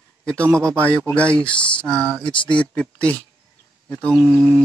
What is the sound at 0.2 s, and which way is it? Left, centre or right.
A man's voice, centre.